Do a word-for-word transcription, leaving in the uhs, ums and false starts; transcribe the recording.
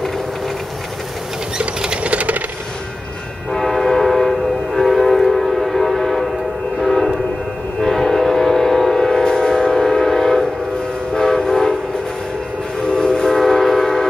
(no speech)